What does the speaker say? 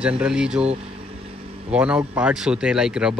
Generally जो worn out parts होते हैं लाइक रबर।